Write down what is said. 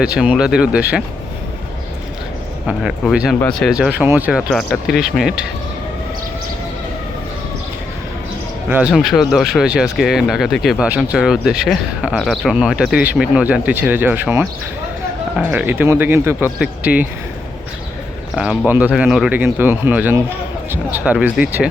রয়েছে মুলাদির উদ্দেশ্যে। আর অভিযান বাস ছেড়ে যাওয়ার সময় হচ্ছে রাত্র 8টা 30 মিনিট। রাজহংস 10 রয়েছে আজকে ঢাকা থেকে ভাসানচরের উদ্দেশ্যে, আর রাত্র 9টা 30 মিনিট নৌযানটি ছেড়ে যাওয়ার সময়। আর ইতিমধ্যে কিন্তু প্রত্যেকটি বন্ধ থাকা নৌরুটে কিন্তু নৌযান সার্ভিস দিচ্ছে।